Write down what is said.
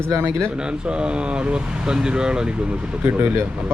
ആണെങ്കിൽ ഫിനാൻസ് 65 രൂപയോളം എനിക്കൊന്ന് കിട്ടും. കിട്ടുമല്ലോ. അപ്പോൾ.